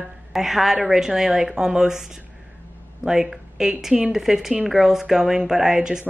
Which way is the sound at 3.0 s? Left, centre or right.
Centre.